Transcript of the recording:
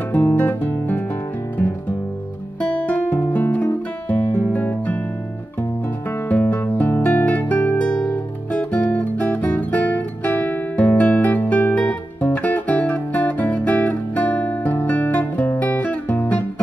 (no speech)